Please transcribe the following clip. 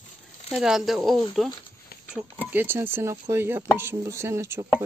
Herhalde oldu. Çok geçen sene koyu yapmışım. Bu sene çok koyu.